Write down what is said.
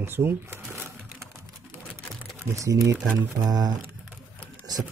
Langsung di sini tanpa.